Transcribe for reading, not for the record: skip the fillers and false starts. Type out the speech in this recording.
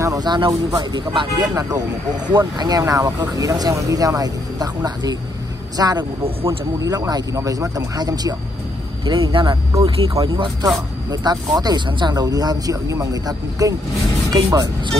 Nó ra nâu như vậy thì các bạn biết là đổ một bộ khuôn, anh em nào mà cơ khí đang xem cái video này thì chúng ta không lạ gì, ra được một bộ khuôn chấm inox này thì nó về mất tầm 200 triệu. Thì đây thành ra là đôi khi có những bác thợ người ta có thể sẵn sàng đầu tư 200 triệu, nhưng mà người ta cũng kinh bởi số.